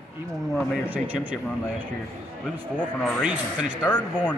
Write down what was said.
Even when we were on our major state championship run last year, we was fourth in our region, finished third in Bourne.